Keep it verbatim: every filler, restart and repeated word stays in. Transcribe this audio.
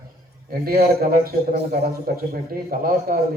ఎన్టీఆర్ కళాక్షేత్రానికి ఆ రోజు ఖర్చు పెట్టి కళాకారులు.